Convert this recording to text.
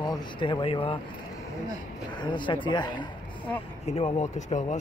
Stay where you are. As I said to you, you knew how old this girl was.